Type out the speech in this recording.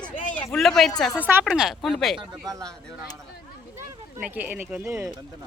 உள்ளே போயிடுச்சா? சார் சாப்பிடுங்க கொண்டு போய். இன்னைக்கு வந்து.